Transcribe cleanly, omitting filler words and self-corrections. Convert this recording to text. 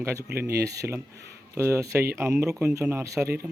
গাছগুলি নিয়ে এসেছিলাম। তো সেই আম্রকুঞ্জ নার্সারির।